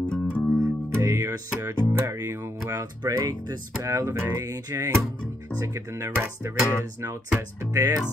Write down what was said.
Pay your surgeon very well to break the spell of aging. Sicker than the rest, there is no test, but this.